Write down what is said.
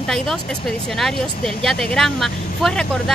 32 expedicionarios del yate Granma fue recordada.